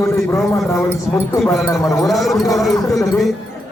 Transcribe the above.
புரோமா travels முத்து பாலனர் மாடு. ஒரு ஆள் விட்டு ஒரு ஆள் விட்டுரு தம்பி.